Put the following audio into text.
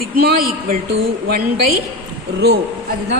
Sigma equal to 1 by rho. அதுதான்.